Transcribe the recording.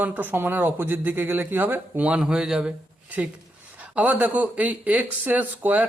সমানের অপোজিট দিকে গেলে কি হবে? ওয়ান হয়ে যাবে, ঠিক। আবার দেখো, এই এক্স এর স্কোয়ার।